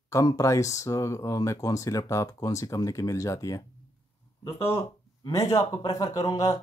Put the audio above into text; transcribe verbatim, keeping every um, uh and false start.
कम price में कौन सी laptop कौन सी कंपनी की मिल जाती है? दोस्तों, मैं जो आपको प्रेफर करूंगा।